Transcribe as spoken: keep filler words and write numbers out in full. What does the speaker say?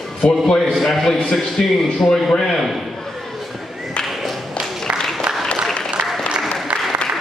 Fourth place, athlete sixteen, Troy Graham.